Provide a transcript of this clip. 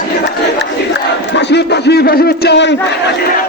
ফাঁসি ফাঁসি ফাঁসি চাই।